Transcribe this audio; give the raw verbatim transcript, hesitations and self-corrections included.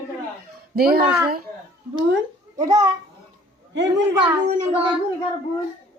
দিয়ে আছে। বোন এটা হে মুরগা বোন, মুরগার বোন।